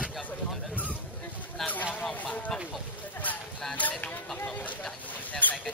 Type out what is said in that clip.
Do Chúa Tự Đức làm cho ông bà phong tục là để ông tập hợp tất cả những người theo đây.